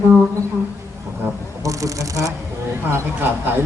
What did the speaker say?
น้องนะคะ ครับ ขอบพระคุณนะคะโอ้มาไม่ขาดสาย